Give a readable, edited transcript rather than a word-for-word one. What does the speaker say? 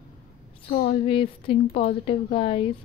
So always think positive guys.